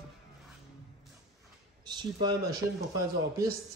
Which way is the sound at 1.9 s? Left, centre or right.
Centre.